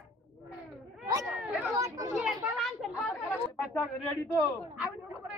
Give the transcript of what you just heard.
আচ্ছা, রেডি তো?